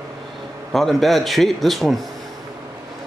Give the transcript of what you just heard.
Not in bad shape, this one.